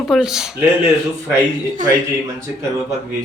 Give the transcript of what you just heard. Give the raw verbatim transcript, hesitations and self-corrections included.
పులుసు. లేదు లేదు, ఫ్రై ఫ్రై చేయి, మంచిగా కరివేపాకు వేసి.